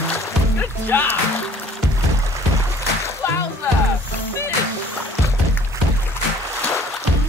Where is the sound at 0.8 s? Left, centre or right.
Left.